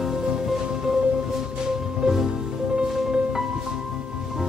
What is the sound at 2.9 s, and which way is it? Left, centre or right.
Music, centre.